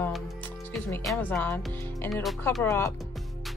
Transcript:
Amazon, and it'll cover up.